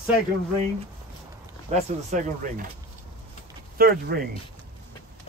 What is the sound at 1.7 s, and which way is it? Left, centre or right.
Speech, right.